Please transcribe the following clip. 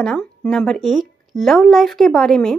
Number 1, love life के बारे में।